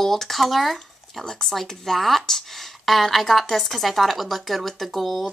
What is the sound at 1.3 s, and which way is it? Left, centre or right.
A woman's voice, centre.